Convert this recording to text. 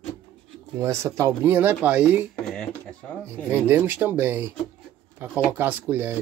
Com essa taubinha, né, pai? É só. Vendemos também. Para colocar as colheres.